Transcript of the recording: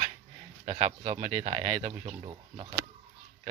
นะครับ ก็ไม่ได้ถ่ายให้ท่านผู้ชมดูนะครับ